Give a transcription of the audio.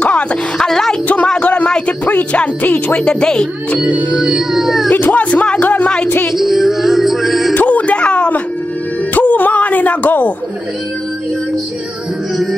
Because I like to, my God Almighty, preach and teach with the date. It was, my God Almighty, 2 morning ago.